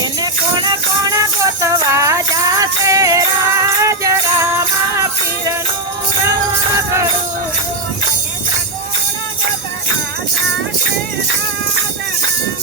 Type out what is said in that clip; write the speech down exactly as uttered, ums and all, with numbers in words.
એને કોણ કોણ ગોતવા જાશે રાજ રામા પીરનું રમકડું.